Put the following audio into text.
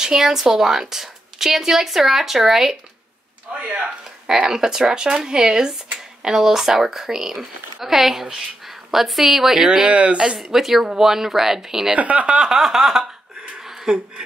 Chance will want. Chance, you like sriracha, right? Oh yeah. All right, I'm going to put sriracha on his and a little sour cream. Okay. Gosh. Let's see what you think with your one red painted.